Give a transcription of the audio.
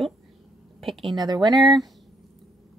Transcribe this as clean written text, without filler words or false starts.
Pick another winner.